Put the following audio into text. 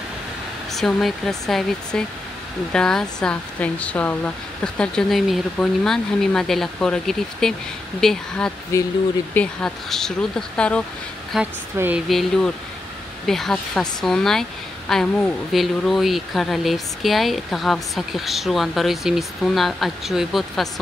Всё, мои красавицы, до завтра, иншоалло. Духтарҷонои меҳрубони ман, ҳамин моделакҳоро гирифтем. Беҳад велюри, беҳад хушрӯ, духтаро, качествои велюр беҳад фасонай. Айму велюрои королевскиай, ғавсаки хушрӯанд барои зимистона, аҷоибот фасон.